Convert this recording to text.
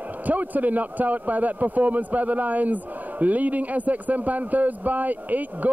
Totally knocked out by that performance by the Lions, leading SXM Panthers by 8 goals.